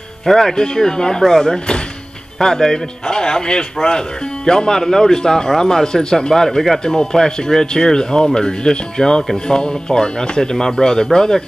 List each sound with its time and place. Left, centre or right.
0.3 s speech: centre